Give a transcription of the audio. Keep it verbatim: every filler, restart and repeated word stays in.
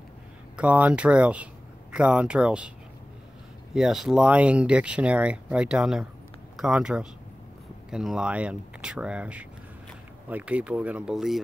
Contrails. Contrails. Yes, lying dictionary right down there. Contrails. Fucking lying trash. Like people are gonna believe.